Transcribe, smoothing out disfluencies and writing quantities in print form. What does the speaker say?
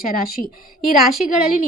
ರಾಶಿ. ಈ ರಾಶಿಗಳಲ್ಲಿ.